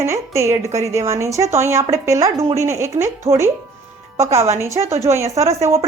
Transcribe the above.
ને તે એડ કરી દેવાની છે. તો અહીંયા આપણે પહેલાં ડુંગળીને એકને થોડી પકાવવાની છે. તો જો અહીંયા સરસ એવું આપણે